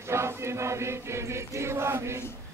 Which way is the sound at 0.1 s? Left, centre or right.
Right.